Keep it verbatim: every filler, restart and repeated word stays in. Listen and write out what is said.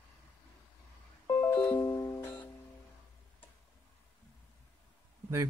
Let me